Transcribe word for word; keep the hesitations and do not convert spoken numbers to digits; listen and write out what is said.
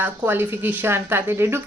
Qualification, তাদের education.